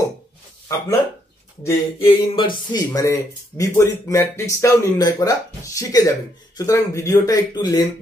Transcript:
আপনার যে A inverse C মানে বিপরীত ম্যাট্রিক্সটাও নির্ণয় করা শিখে যাবেন। সুতরাং ভিডিওটা একটু লেন্থ।